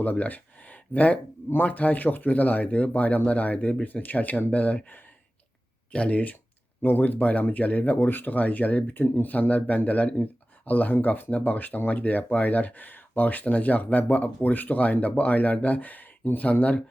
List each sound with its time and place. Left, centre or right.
0.0 s speech: left
6.8 s speech: left
7.9 s speech: left
9.0 s speech: left
9.3 s speech: left